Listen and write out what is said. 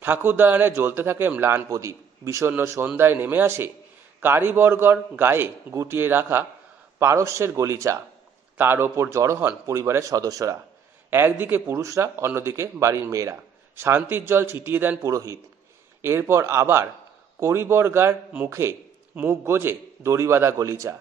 ঠাকুরদালানে জ্বলতে থাকে ম্লান প্রদীপ। বিষণ্ণ সন্ধ্যায় নেমে আসে কারিবর্গর গায়ে গুটিয়ে রাখা পারস্যের গলিচা। তার ওপর জড়ো হন পরিবারের সদস্যরা। একদিকে পুরুষরা, অন্যদিকে বাড়ির মেয়েরা। শান্তির জল ছিটিয়ে দেন পুরোহিত। এরপর আবার করিবর্গার মুখে মুখ গোজে দড়িবাঁধা গলিচা।